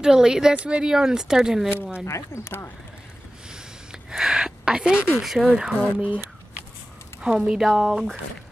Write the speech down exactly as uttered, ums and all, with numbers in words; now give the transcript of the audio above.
Delete this video and start a new one. I think not. I think we should, homie. Homie dog.